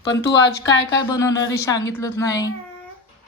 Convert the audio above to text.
पण तू आज काय काय बनवणार आहे सांगितलंच नाही.